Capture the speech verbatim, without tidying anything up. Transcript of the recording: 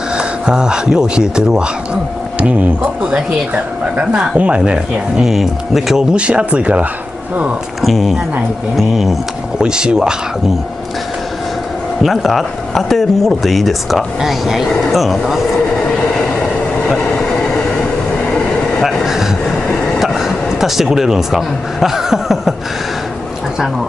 ああ、よう冷えてるわ。うん。うん。コップが冷えたからな。ほんまやね。うん。で、今日蒸し暑いから。そう。うん。ないでね。うん。美味しいわ。うん。なんかあ当てもろていいですか？はいはい。うん。はい。はい。た、足してくれるんですか？うん。朝の。